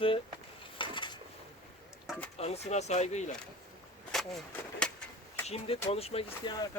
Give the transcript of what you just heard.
Anısına saygıyla. Şimdi konuşmak isteyen arkadaşlar.